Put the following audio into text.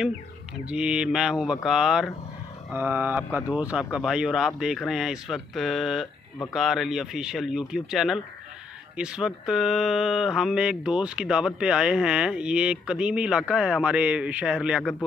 जी, मैं हूं वकार, आपका दोस्त, आपका भाई, और आप देख रहे हैं इस वक्त वकार अली official YouTube channel. इस वक्त हम एक दोस्त की दावत पे आए हैं। ये एक कदीमी इलाका है हमारे शहर लियाकतपुर।